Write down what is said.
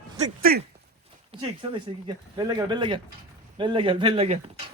Tık tık. Çek sen de işte gel. Bella gel, Bella gel. Bella gel, Bella gel.